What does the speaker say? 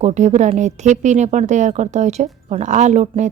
ઢેબરાને થેપીને પણ તૈયાર કરતા હોય છે, પણ આ લોટને